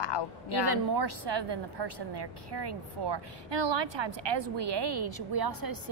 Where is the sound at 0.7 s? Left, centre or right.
Right.